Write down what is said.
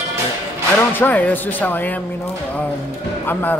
I don't try. That's just how I am, you know. I'm not.